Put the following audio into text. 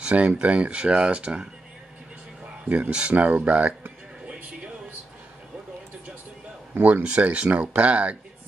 Same thing at Shasta. Getting snow back. Wouldn't say snow packed.